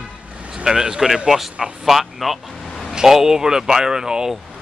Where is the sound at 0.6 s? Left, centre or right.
Centre.